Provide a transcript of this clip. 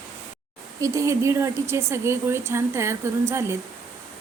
इथे हे 1.5 वाटीचे सगळे गोळे छान तयार करून झालेत.